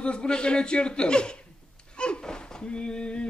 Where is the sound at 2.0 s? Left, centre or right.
Centre.